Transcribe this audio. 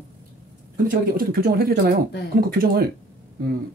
근데 제가 이렇게 어쨌든 교정을 해드렸잖아요. 네. 그럼 그 교정을